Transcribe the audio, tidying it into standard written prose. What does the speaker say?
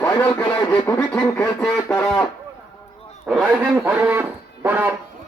Final খেলায় যে দুটি টিম খেলছে তারা রাইজিং ওয়ারিয়র্স বনাম।